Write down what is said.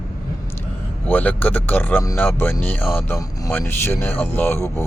വലക്കത് കറംന ബനി ആദം, മനുഷ്യനെ അള്ളാഹു.